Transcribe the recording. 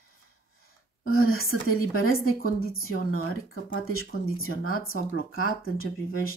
Să te eliberezi de condiționări, că poate ești condiționat sau blocat în ce privește.